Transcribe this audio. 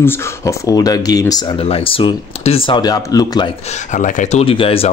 of older games and the like. So this is how the app look like, and like I told you guys, I